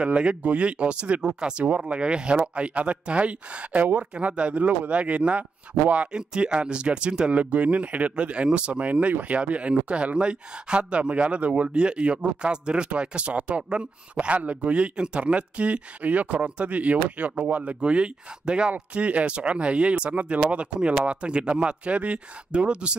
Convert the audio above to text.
Laga gooyey oo sidii dhulkaasi war lagaga helo ay adag tahay. Warkan hadda idinla wadaagaynaa waa intii aan isgaadhsiinta la goynin xidhiidhadii aynu samaynay, waxyaabihii aynu ka helnay. Hadda magaalada Waldhiye iyo dhulkaas diriirtu ay ka socoto oo dhan waxaa la gooyey internetkii iyo korontadii iyo wixii oo dhan waa la gooyey. Dagaalkii ee socon hayay sanadii 2020-kii dhammaadkeedii dowladdu.